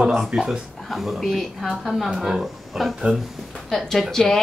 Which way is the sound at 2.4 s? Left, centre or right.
Centre.